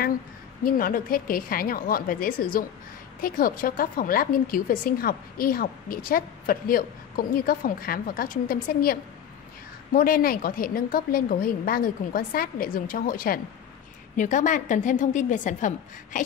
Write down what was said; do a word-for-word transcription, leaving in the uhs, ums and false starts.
Nhưng nó được thiết kế khá nhỏ gọn và dễ sử dụng, thích hợp cho các phòng lab nghiên cứu về sinh học, y học, địa chất, vật liệu cũng như các phòng khám và các trung tâm xét nghiệm. Model này có thể nâng cấp lên cấu hình ba người cùng quan sát để dùng trong hội chẩn. Nếu các bạn cần thêm thông tin về sản phẩm, hãy.